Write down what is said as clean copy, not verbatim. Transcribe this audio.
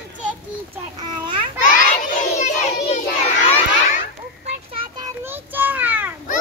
नीचे कीचड़ आया, पैर के नीचे कीचड़ आया, ऊपर चाचा नीचे हम।